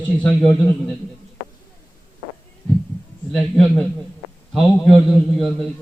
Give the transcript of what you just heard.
İnsan gördünüz mü dedi. Dediler görmedim. Tavuk gördünüz mü görmedik.